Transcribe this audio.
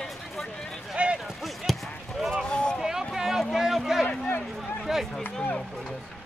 Okay.